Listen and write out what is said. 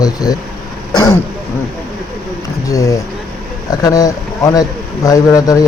হয়েছে যে এখানে অনেক ভাই বেড়াদারি।